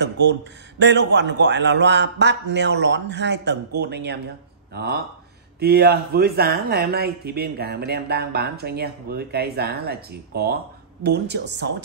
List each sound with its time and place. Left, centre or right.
0.0 s speech: right